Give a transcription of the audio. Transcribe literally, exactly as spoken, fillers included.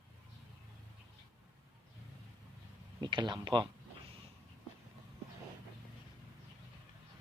มีกระหล่ำพร้อม